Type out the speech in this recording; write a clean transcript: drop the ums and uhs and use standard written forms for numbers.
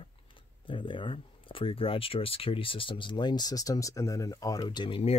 There they are for your garage door security systems and lighting systems, and then an auto dimming mirror.